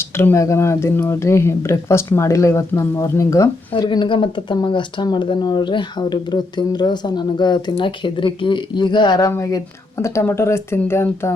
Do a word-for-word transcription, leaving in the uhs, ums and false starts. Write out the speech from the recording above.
ಅಷ್ಟ್ರ ಮ್ಯಾಗ ನಾ ಅದೀನಿ ನೋಡ್ರಿ. ಬ್ರೇಕ್ಫಾಸ್ಟ್ ಮಾಡಿಲ್ಲ ಇವತ್ತು ನಾನು ಮಾರ್ನಿಂಗ್. ಅರ್ವಿನ್ಗ ಮತ್ತು ತಮ್ಮಗ ಅಷ್ಟ ಮಾಡಿದೆ ನೋಡ್ರಿ. ಅವರಿಬ್ರು ತಿಂದರು. ಸೊ ನನಗೆ ತಿನ್ನಕ್ಕೆ ಹೆದ್ರಿಕಿ. ಈಗ ಆರಾಮಾಗೈತಿ. ಮತ್ತು ಟೊಮೆಟೊ ರೈಸ್ ತಿಂದೆ ಅಂತ.